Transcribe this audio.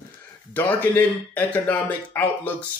Darkening economic outlook.